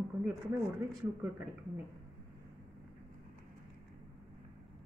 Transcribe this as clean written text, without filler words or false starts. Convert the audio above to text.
நமக்கு வந்து எப்போவுமே ஒரு ரிச் லுக்கு கிடைக்குமே.